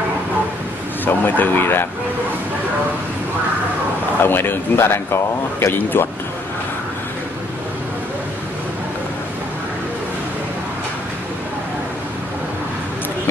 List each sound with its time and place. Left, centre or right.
1.0 s a man's voice: left
4.2 s a man's voice: left